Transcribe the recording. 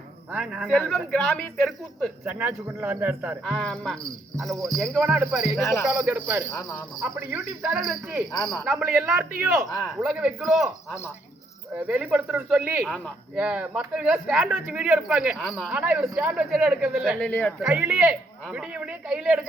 செல்வம் கிராமிய தெருக்கூத்து. சன்னாச்சி குண்டில் வந்து எடுத்தாரு. ஆமா, அந்த எங்க வேணா எடுப்பாரு, எங்க கூப்பிட்டாலும் வந்து எடுப்பாரு. ஆமா ஆமா. அப்படி யூடியூப் சேனல் வச்சு நம்மள எல்லாத்தையும் உலக வைக்கணும், வெளிப்படுத்தணும்னு சொல்லி மத்தவங்க ஸ்டாண்ட் வச்சு வீடியோ எடுப்பாங்க. ஆனா இவர் ஸ்டாண்ட் வச்சு எடுக்கிறது இல்ல, செல்லிலேயே எடுத்துறாரு. கையிலேயே விடிய விடிய கையிலே.